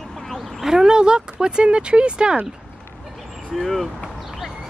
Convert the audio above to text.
I don't know, look, what's in the tree stump? Cute.